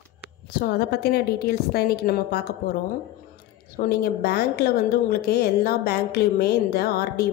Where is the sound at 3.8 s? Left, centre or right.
Left.